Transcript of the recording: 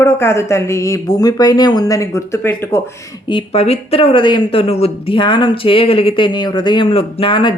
కాదు తల్లి, ఈ భూమిపైనే ఉందని గుర్తుపెట్టుకో. ఈ పవిత్ర హృదయంతో నువ్వు ధ్యానం చేయగలిగితే నీ హృదయంలో జ్ఞాన